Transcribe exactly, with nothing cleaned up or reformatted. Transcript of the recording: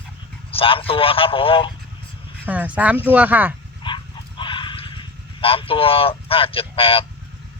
สามตัวครับผม อ่าสามตัวค่ะ สามตัวห้าเจ็ดแปด